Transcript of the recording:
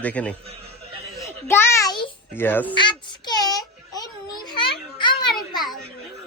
দেখে নি। Guys, yes. আজকে এই নিভা আমারে পাবে।